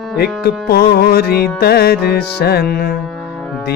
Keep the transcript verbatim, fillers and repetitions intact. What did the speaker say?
एक पोरी दर्शन।